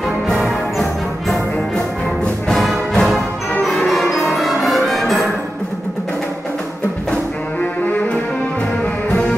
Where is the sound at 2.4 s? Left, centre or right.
Centre.